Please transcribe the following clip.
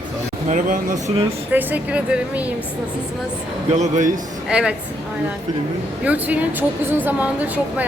Merhaba, nasılsınız? Teşekkür ederim, iyiyim. Siz nasılsınız? Galadayız. Evet, aynen. Filmi. Yurt filmini çok uzun zamandır çok merak